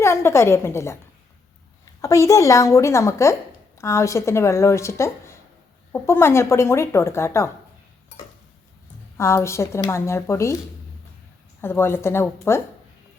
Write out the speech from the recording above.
2 കരിവേപ്പിന്റെ ഇല. അപ്പോൾ ഇതെല്ലാം കൂടി നമുക്ക് ആവശ്യത്തിന് വെള്ളം ഒഴിച്ചിട്ട് ഉപ്പും മഞ്ഞൾപ്പൊടിയും കൂടി ഇട്ട് കൊടുക്കാം കേട്ടോ. ആവശ്യത്തിന് മഞ്ഞൾപ്പൊടി, അതുപോലെ തന്നെ ഉപ്പ്.